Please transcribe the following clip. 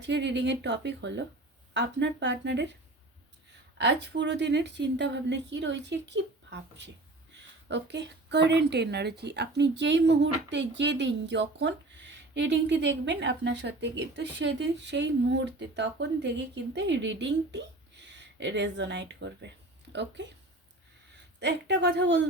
আজকের রিডিংয়ের টপিক হলো আপনার পার্টনারের আজ পুরো দিনের চিন্তা ভাবনা কী রয়েছে, কি ভাবছে। ওকে, কারেন্ট এনার্জি, আপনি যেই মুহূর্তে যেদিন যখন রিডিংটি দেখবেন আপনার সাথে কিন্তু সেদিন সেই মুহূর্তে তখন থেকে কিন্তু এই রিডিংটি রেজোনাইট করবে। ওকে, তো একটা কথা বলবো।